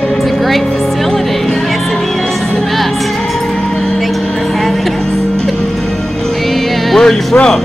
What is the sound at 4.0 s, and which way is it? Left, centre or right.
Music, centre.